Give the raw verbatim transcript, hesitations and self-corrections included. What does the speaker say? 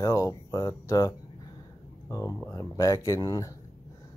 Help, but uh, um, I'm back in.